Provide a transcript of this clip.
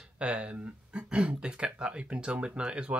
They've kept that open till midnight as well.